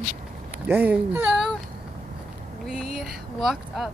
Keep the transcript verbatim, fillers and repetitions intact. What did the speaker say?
Yay! Hello! We walked up.